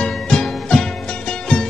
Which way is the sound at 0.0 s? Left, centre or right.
Centre.